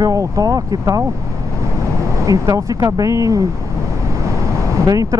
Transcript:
Ao toque e tal. Então fica bem, bem.